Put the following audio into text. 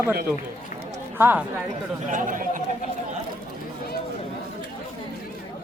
भरतो हा.